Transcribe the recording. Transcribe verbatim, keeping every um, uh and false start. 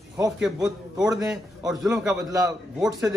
खौफ के बुत तोड़ दें और जुल्म का बदला वोट से दें।